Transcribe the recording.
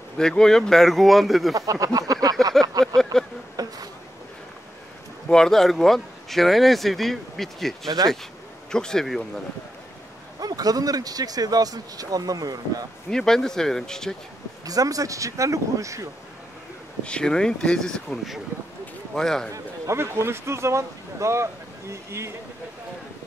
Begonya Merguvan dedim. Bu arada Erguvan Şenay'ın en sevdiği bitki, çiçek. Neden? Çok seviyor onları. Ama kadınların çiçek sevdasını hiç anlamıyorum ya. Niye, ben de severim çiçek. Gizem mesela çiçeklerle konuşuyor. Şenay'ın teyzesi konuşuyor. Bayağı hem de. Abi konuştuğu zaman daha iyi.